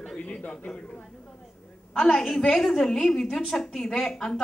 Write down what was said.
ಅಲ್ಲ, ಈ ವೇದದಲ್ಲಿ ವಿದ್ಯುತ್ ಶಕ್ತಿ ಇದೆ ಅಂತ.